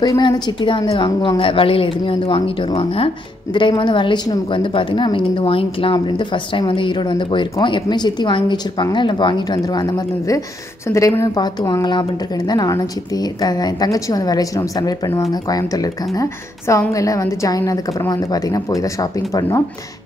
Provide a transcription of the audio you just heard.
எப்பயுமே வந்து சித்தி தான் வந்து வாங்குவாங்க, வளையல் எதுவுமே வந்து வாங்கிட்டு வருவாங்க. இந்த டைம் வந்து வரலட்சுமி நமக்கு வந்து பார்த்திங்கன்னா நம்ம இங்கேருந்து வாங்கிக்கலாம் அப்படின்ட்டு ஃபஸ்ட் டைம் வந்து ஈரோடு வந்து போயிருக்கோம். எப்பவுமே சித்தி வாங்கி வச்சிருப்பாங்க, இல்லை வாங்கிட்டு வந்துடுவாங்க அந்த மாதிரி இருந்தது. ஸோ இந்த டைம் பார்த்து வாங்கலாம் அப்படின்ட்டு தான் நானும் சித்தி தங்கச்சி வந்து வரலட்சுமி நோம்பு செலிப்ரேட் பண்ணுவாங்க, கோயம்புத்தூரில் இருக்காங்க. ஸோ அவங்க எல்லாம் வந்து ஜாயின் ஆனதுக்கப்புறமா வந்து பார்த்திங்கன்னா போய் தான் ஷாப்பிங் பண்ணோம்.